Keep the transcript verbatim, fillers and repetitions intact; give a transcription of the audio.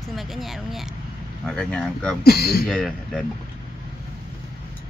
Xin mời cả nhà luôn nha. Mời cả nhà ăn cơm cùng với gia đình.